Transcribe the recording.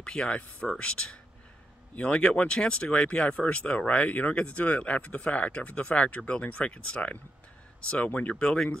API first. You only get one chance to go API first though, right? You don't get to do it after the fact. After the fact, you're building Frankenstein. So when you're building